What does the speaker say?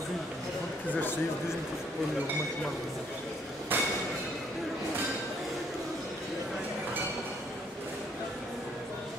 Quando quiser sair, diz-me que eu vou uma tomada.